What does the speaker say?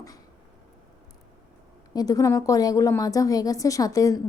এই দেখুন আমার কড়াইগুলো মাজা হয়ে গেছে, সাথে।